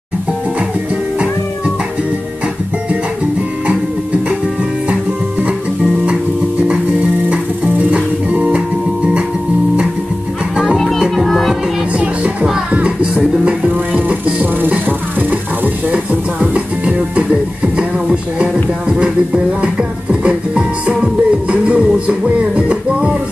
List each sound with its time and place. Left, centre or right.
6.7 s music: centre
10.5 s music: centre
11.2 s music: centre
11.9 s music: centre